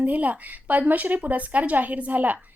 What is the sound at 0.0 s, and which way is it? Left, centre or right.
Speech, right.